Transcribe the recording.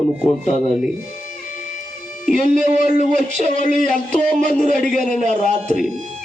అనుకుంటానని వెళ్ళేవాళ్ళు వచ్చేవాళ్ళు ఎంతో మందిని అడిగాను ఆ రాత్రి.